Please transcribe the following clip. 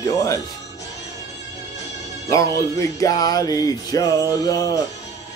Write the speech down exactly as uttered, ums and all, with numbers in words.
It was. Long as we got each other.